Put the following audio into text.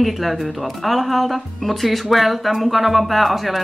Linkit löytyy tuolta alhaalta. Mut siis well, tämän mun kanavan pääasiallinen